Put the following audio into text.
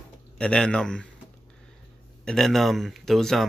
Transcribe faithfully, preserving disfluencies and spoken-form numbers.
And then, um, and then, um, those, um,